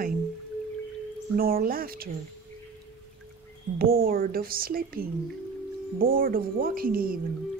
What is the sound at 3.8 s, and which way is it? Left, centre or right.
Speech, right.